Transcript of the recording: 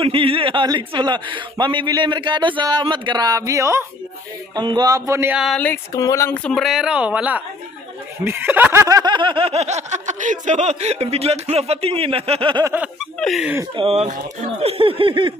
Ni Alex wala. Mami Bili Mercado, salamat. Grabe, oh. Ang gwapo ni Alex. Kung walang sombrero, wala. So, bigla ka napatingin, ah. Oh.